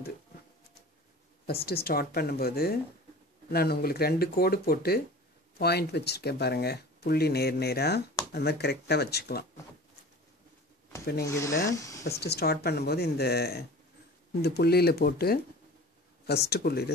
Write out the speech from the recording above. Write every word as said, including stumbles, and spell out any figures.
First start பண்ணும்போது நான் உங்களுக்கு ரெண்டு கோடு போட்டு பாயிண்ட் வச்சுருக்கேன் பாருங்கள், புள்ளி நேர் நேராக அந்த மாதிரி கரெக்டாக வச்சுக்கலாம். இப்போ நீங்கள் இதில் ஃபஸ்ட்டு ஸ்டார்ட் பண்ணும்போது இந்த இந்த புள்ளியில் போட்டு ஃபஸ்ட்டு புள்ளியில்.